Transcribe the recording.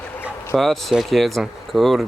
Patrzcie, jak jedzą, kurde.